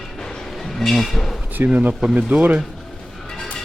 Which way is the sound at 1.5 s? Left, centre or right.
Right.